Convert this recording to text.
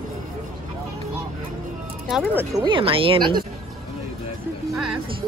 You all, we look, we in Miami.